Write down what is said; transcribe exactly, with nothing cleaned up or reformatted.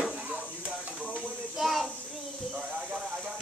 You guys are the leaders. All right, I gotta, I gotta.